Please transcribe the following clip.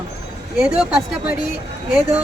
ఏదో కష్టపడి ఏదో.